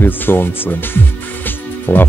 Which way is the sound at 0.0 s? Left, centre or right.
Left.